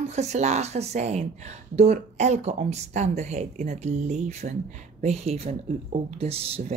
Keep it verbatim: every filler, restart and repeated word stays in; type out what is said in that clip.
Geslagen zijn door elke omstandigheid in het leven. Wij geven u ook de.